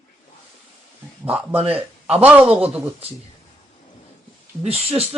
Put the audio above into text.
মানে আবার অবগত করছি, বিশ্ব।